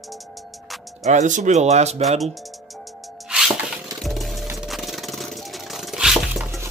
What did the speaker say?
Alright, this will be the last battle.